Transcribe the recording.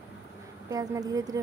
प्याज में धीरे धीरे।